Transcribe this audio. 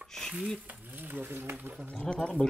Shit. Hindi natin pupuntahan. Tara, tara, balik.